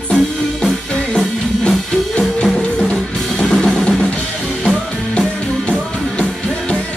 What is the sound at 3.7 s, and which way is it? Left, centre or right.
Drum kit, centre.